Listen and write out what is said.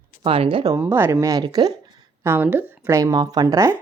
பாருங்கள், ரொம்ப அருமையாக இருக்குது. நான் வந்து ஃப்ளேம் ஆஃப் பண்ணுறேன்.